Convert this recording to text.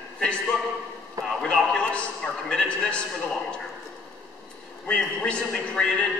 Facebook, with Oculus, are committed to this for the long term. We've recently created